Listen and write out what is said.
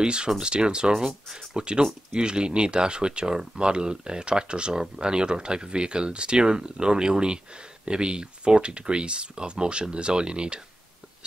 From the steering servo, but you don't usually need that with your model tractors or any other type of vehicle. The steering normally only maybe 40 degrees of motion is all you need.